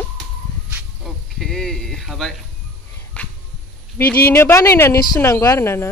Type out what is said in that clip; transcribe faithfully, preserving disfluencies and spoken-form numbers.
अके, हाबाय। बिदिनो बानायनानै सुनांगौ आरोना ना।